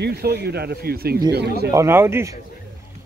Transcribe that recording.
You thought you'd had a few things going. I know I did.